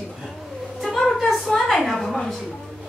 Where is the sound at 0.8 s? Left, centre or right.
Centre.